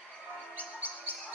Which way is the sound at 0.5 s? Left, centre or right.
Right.